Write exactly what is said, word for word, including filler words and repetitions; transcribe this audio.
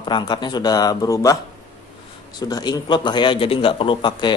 Perangkatnya sudah berubah, sudah include lah ya, jadi nggak perlu pakai.